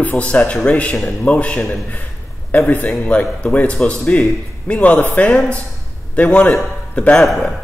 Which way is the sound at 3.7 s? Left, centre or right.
Centre.